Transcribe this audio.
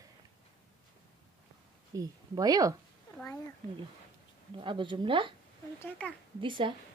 ए भयो? भयो। ल, अब जाउँ ल। हुन्छ त। दिशा।